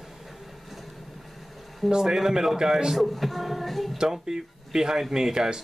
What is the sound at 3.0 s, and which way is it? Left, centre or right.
Speech, centre.